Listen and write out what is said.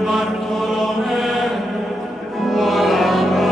Bartolomeo.